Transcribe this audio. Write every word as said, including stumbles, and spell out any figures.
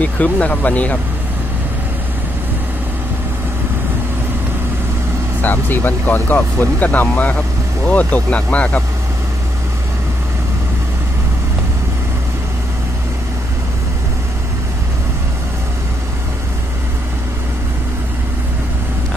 มีครึ้มนะครับวันนี้ครับ สามสี่วันก่อนก็ฝนกระหน่ำมาครับโอ้ตกหนักมากครับ